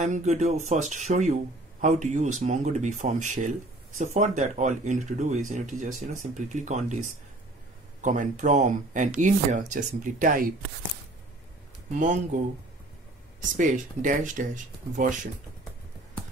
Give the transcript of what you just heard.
I'm going to first show you how to use MongoDB from shell. So for that, all you need to do is you need to just simply click on this command prompt, and in here just simply type mongo space dash dash version.